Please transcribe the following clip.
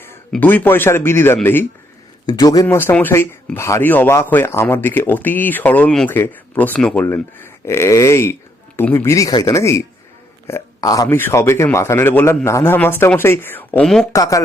2 পয়সার বিড়ি দেন দেহি। যোগেন মাস্টারমশাই ভারী অবাক হয়ে আমার দিকে অতি সরল মুখে প্রশ্ন করলেন, এই তুমি বিড়ি খাইতে নাকি? আমি সবেকে মাথা নেড়ে বললাম, না না মাস্টারমশাই, অমুক কাকার।